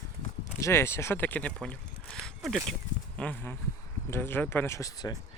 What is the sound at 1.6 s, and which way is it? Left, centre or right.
Speech, centre.